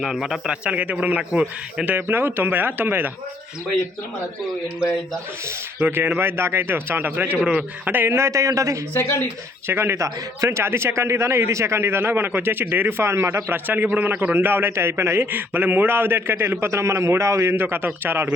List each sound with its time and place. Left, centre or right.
0.0 s a man's voice: centre
0.4 s speech: centre
5.8 s a man's voice: right
7.3 s speech: centre
7.9 s a man's voice: right
8.1 s a man's voice: right
9.6 s a man's voice: right
13.5 s a man's voice: right
15.3 s a man's voice: right
17.5 s a man's voice: right